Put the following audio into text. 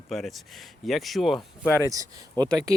Перець. Якщо перець отакий,